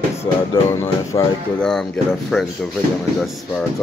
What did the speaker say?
So I don't know if I could get a friend to video me just for a